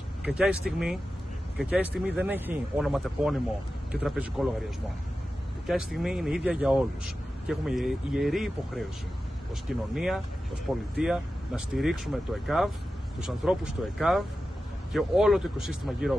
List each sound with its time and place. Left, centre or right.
0.2 s speech: centre
5.7 s speech: centre
9.9 s speech: centre